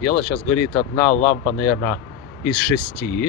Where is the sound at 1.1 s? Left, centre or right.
Left.